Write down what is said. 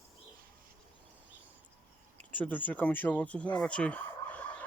Czy doczekamy się owoców? No raczej.